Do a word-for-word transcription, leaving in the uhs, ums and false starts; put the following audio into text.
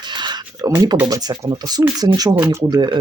Мені подобається, як воно тасується, нічого нікуди.